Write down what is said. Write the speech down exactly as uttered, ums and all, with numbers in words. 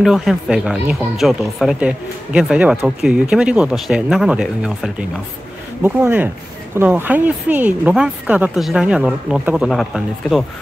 両編成がにほん譲渡されて、現在では特急ゆけむり号として長野で運用されています。僕もね、このハイエスイーロマンスカーだった時代には乗ったことなかったんですけど、